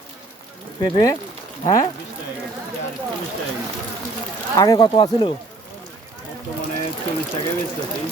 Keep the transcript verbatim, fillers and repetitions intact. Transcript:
পেঁপে? হ্যাঁ, আগে কত আছিল? বর্তমানে চল্লিশ টাকা বেচতেছি।